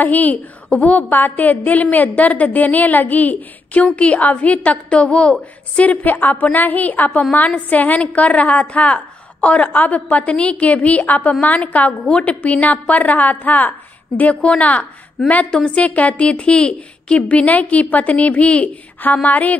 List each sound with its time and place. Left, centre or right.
0.0 s a woman's voice: left
5.9 s a woman's voice: left